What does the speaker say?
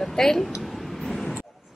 Hotel.